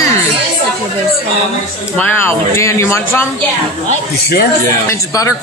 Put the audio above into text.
Wow. Dan, you want some? You sure? Yeah. It's butter.